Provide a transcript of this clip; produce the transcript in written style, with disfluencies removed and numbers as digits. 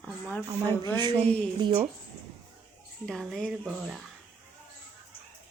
আমার ভীষণ প্রিয়। ডালের বড়া।